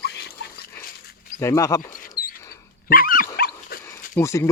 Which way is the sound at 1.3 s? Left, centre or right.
Centre.